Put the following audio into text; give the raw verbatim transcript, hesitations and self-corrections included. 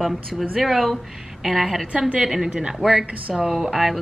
Bumped to a zero, and I had attempted and it did not work, so I was